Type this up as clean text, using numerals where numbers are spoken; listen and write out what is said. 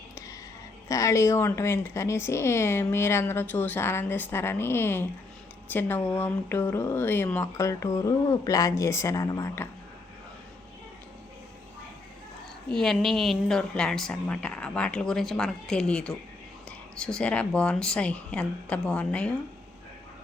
ఖాళీగా ఉండటం ఎందుకనేసి మీరందరూ చూసి ఆనందిస్తారని చిన్న హోమ్ టూరు, ఈ మొక్కల టూరు ప్లాన్ చేశాను అనమాట. ఇవన్నీ ఇండోర్ ప్లాంట్స్ అనమాట. వాటి గురించి మనకు తెలియదు. చూసారా బోన్సాయి ఎంత బాగున్నాయో.